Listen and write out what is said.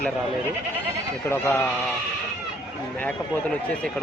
రాలేదు. ఇక్కడ ఒక మేకపోతులు వచ్చేసి ఇక్కడ.